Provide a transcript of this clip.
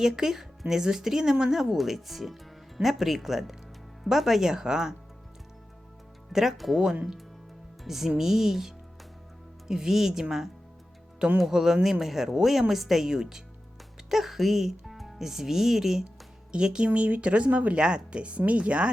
Яких не зустрінемо на вулиці. Наприклад, Баба Яга, дракон, змій, відьма. Тому головними героями стають птахи, звірі, які вміють розмовляти, сміятися.